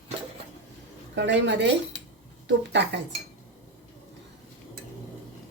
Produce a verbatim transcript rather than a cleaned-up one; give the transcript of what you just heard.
कढईमध्ये तूप टाकायचं.